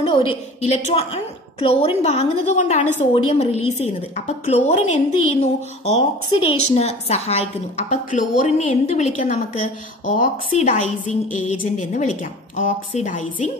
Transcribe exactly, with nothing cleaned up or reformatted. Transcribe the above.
ഒരു electron chlorine വാങ്ങുന്നത് കൊണ്ടാണ് സോഡിയം റിലീസ് ചെയ്യുന്നത്. അപ്പൊ ക്ലോറിൻ എന്ത് ചെയ്യുന്നു? ഓക്സിഡേഷന് സഹായിക്കുന്നു. അപ്പൊ ക്ലോറിനെ എന്ത് വിളിക്കാം നമുക്ക്? ഓക്സിഡൈസിങ് ഏജന്റ് എന്ന് വിളിക്കാം. ഓക്സിഡൈസിങ്.